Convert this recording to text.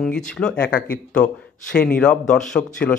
সঙ্গী ছিল একাকিত্ব। সে নীরব দর্শক ছিল।